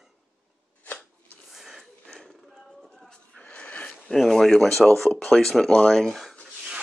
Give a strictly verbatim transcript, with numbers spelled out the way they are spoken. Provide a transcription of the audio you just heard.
And I want to give myself a placement line.